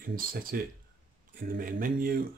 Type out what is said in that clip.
You can set it in the main menu.